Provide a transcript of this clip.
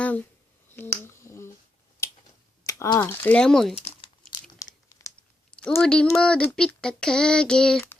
아, 레몬. 우리 모두 삐딱하게.